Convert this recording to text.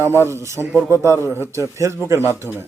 আমার সম্পর্ক তার হচ্ছে ফেসবুকের মাধ্যমে।